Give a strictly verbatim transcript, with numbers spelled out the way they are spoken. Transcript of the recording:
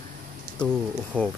ตู้โอ้โห